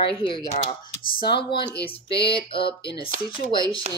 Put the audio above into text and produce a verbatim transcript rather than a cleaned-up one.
Right here, y'all. Someone is fed up in a situation.